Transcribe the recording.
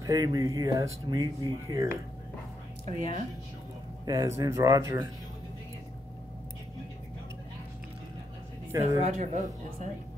Pay me, he has to meet me here. Oh, yeah? Yeah, his name's Roger. It's not Roger Vogt, is it?